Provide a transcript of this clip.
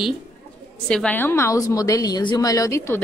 Você vai amar os modelinhos e o melhor de tudo